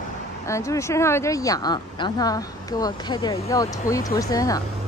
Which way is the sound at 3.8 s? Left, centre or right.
Left.